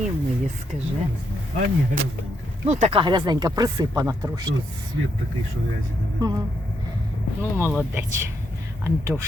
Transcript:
Миє, скажи. Не знаю. А ні, грязненька. Ну, така грязненька, присипана трошки. Тут світ такий, що грязі не видно. Угу. Ну, молодець. Антош.